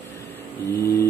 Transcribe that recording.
E